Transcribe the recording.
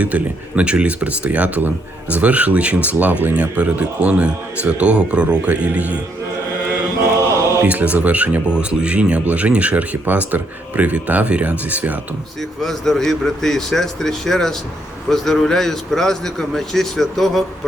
На чолі з предстоятелем звершили чин славлення перед іконою святого пророка Ілії. Після завершення богослужіння блаженніший архіпастир привітав вірян зі святом. Всіх вас, дорогі брати і сестри, ще раз поздравляю з праздником на честь святого.